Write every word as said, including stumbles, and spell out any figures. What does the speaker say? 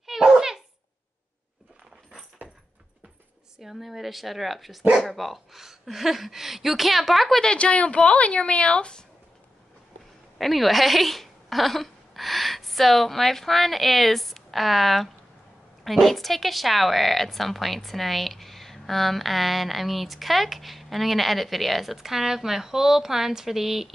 Hey, what's this? It's the only way to shut her up, just give her a ball. You can't bark with that giant ball in your mouth. Anyway, um, so my plan is uh, I need to take a shower at some point tonight, um, and I'm going to cook, and I'm gonna edit videos. That's kind of my whole plans for the